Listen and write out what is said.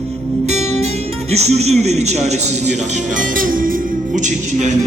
Düşürdün beni çaresiz bir aşka. Bu çekilen.